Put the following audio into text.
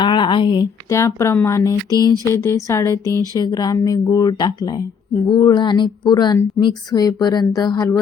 डाळ आहे त्याप्रमाणे 300 ते 350 ग्राम मी गूळ टाकलाय. गूळ आणि पुरण मिक्स होईपर्यंत हलवत.